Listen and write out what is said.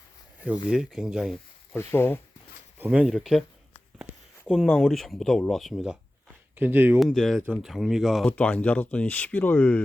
여기 굉장히 벌써 보면 이렇게 꽃망울이 전부 다 올라왔습니다. 이제 요인데 전 장미가 그것도 안 자랐더니 11월.